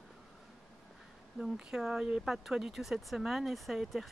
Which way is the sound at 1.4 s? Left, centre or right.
Centre.